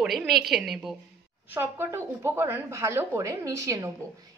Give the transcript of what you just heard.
করে মেখে নেব। সবকটা উপকরণ ভালো করে মিশিয়ে নেব।